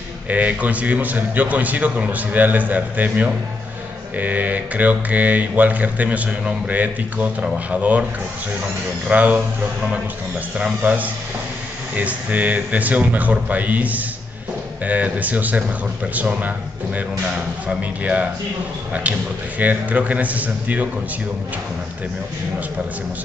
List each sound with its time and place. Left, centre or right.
0.3 s a man's voice: right
9.0 s a man's voice: right
10.6 s a man's voice: right
19.6 s a man's voice: right